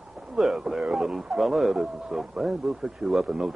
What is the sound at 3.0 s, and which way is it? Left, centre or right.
Speech, right.